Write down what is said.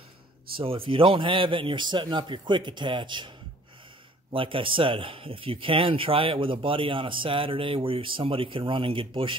So if you don't have it and you're setting up your Quick Attach, like I said, if you can, try it with a buddy on a Saturday where somebody can run and get bushes.